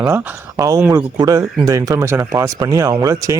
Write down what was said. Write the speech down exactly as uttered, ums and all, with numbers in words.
அவங்களுக்கு கூட இந்த இன்ஃபர்மேஷனை பாஸ் பண்ணி அவங்கள சேஞ்ச்.